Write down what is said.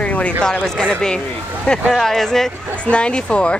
What he thought it was going to be. Isn't it? It's 94.